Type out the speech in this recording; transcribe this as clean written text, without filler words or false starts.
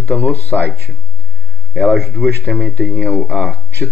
No site. Elas duas também têm a.